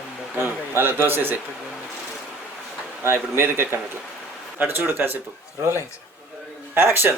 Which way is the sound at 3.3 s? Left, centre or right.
Right.